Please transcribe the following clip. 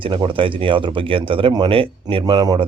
ಕೊಡ್ತಾ ಇದ್ದೀನಿ. ಯಾವುದ್ರ ಬಗ್ಗೆ ಅಂತಂದರೆ ಮನೆ ನಿರ್ಮಾಣ ಮಾಡೋದು.